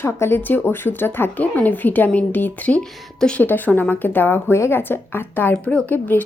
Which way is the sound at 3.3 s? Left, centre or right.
Left.